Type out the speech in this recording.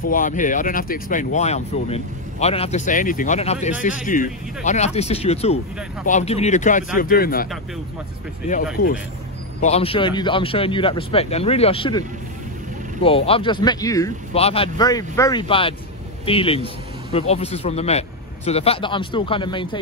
For why I'm here. I don't have to explain why I'm filming. I don't have to say anything. I don't have to assist you. I don't have to assist you at all. But I've given you the courtesy of doing that. That builds my suspicion. Yeah, of course. But I'm showing you that respect. And really, I shouldn't. Well, I've just met you, but I've had very, very bad dealings with officers from the Met. So the fact that I'm still kind of maintaining.